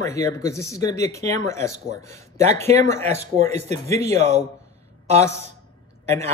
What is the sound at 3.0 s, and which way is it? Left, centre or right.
Speech, right.